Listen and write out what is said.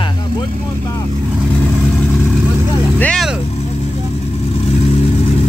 Acabou de montar. Zero?